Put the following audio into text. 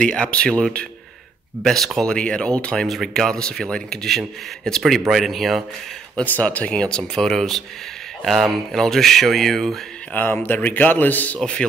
The absolute best quality at all times, regardless of your lighting condition. It's pretty bright in here. Let's start taking out some photos. And I'll just show you that regardless of your